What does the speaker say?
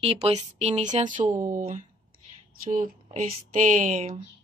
Y pues inician su.